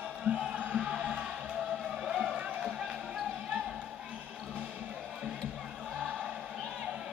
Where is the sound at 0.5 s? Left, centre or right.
Right.